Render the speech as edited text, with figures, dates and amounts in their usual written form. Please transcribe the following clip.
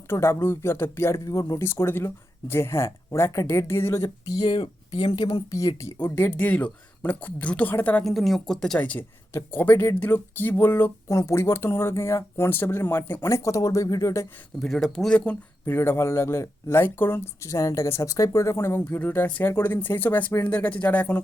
WBP অর্থাৎ PRB board notice করে দিল যে হ্যাঁ, ওরা একটা ডেট দিয়ে দিল যে পিএমটি এবং পিএটি ও ডেট দিয়ে দিল, মানে খুব দ্রুত হারে তারা কিন্তু নিয়োগ করতে চাইছে। তো কবে ডেট দিল, কী বললো, কোনো পরিবর্তন হলো কি না, কনস্টেবলের মাঠ নিয়ে অনেক কথা বলবো এই ভিডিওটায়। তো ভিডিওটা পুরো দেখুন, ভিডিওটা ভালো লাগলে লাইক করুন, চ্যানেলটাকে সাবস্ক্রাইব করে রাখুন এবং ভিডিওটা শেয়ার করে দিন সেই সব অ্যাসপিরেন্টদের কাছে যারা এখনও।